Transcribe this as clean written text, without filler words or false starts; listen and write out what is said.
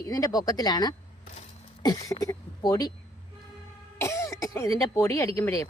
ഇതിന്റെ പൊക്കത്തിലാണ് പൊടി. ഇതിന്റെ പൊടി അടിക്കുമ്പോഴേ.